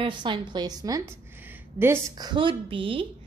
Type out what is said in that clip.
Sign placement. This could be.